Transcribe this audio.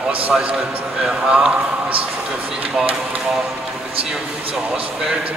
Auszeichnet, A, ist Fotografie immer in Beziehung zur Außenwelt.